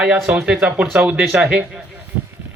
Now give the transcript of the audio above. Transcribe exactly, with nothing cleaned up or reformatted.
या संस्थेचा पुढचा उद्देश आहे.